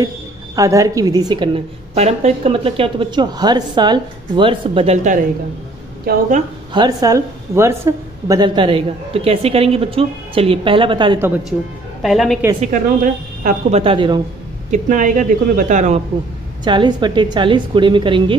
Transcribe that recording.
आधार की विधि से करना है। पारंपरिक का मतलब क्या होता है बच्चों, हर साल वर्ष बदलता रहेगा। क्या होगा, हर साल वर्ष बदलता रहेगा। तो कैसे करेंगे बच्चों, चलिए पहला बता देता हूँ बच्चों। पहला मैं कैसे कर रहा हूँ आपको बता दे रहा हूँ कितना आएगा। देखो मैं बता रहा हूँ आपको, 40/40 गुणे में करेंगे।